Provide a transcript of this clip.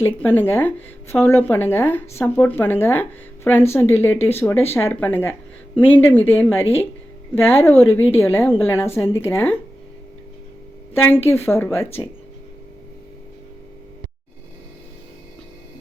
Click பண்ணுங்கள், follow பண்ணுங்கள், support பண்ணுங்கள், ஃப்ரெண்ட்ஸ் அண்ட் ரிலேட்டிவ்ஸோடு ஷேர் பண்ணுங்கள். மீண்டும் இதே மாதிரி வேறு ஒரு வீடியோவில் உங்களை நான் சந்திக்கிறேன். Thank you for வாட்சிங்.